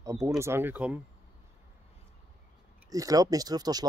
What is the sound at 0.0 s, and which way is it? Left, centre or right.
Speech, centre.